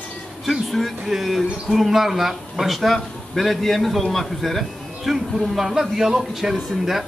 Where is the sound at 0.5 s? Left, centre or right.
Centre.